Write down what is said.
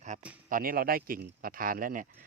ครับ ตอนนี้เราได้กิ่งประธานแล้วเนี่ย